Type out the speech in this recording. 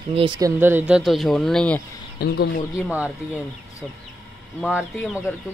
क्योंकि इसके अंदर इधर तो छोड़ना नहीं है, इनको मुर्गी मारती है, सब मारती है, मगर।